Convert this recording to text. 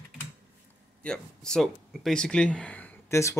Yeah, so basically this